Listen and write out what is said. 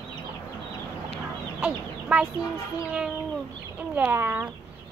Ê, bye xiên xiên ăn em gà.